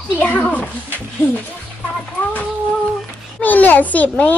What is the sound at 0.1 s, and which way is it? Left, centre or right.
Speech, left.